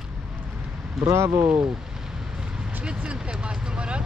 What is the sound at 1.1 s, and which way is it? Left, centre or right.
Speech, right.